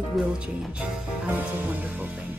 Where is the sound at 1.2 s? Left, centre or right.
Right.